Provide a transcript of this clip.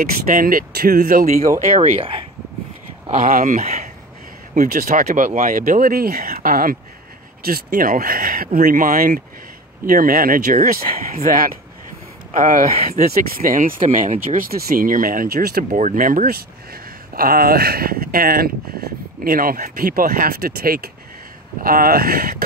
Extend it to the legal area. We've just talked about liability. Just, remind your managers that this extends to managers, to senior managers, to board members. And, people have to take